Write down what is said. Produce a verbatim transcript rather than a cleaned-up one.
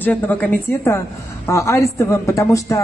Бюджетного комитета Аристовым, потому что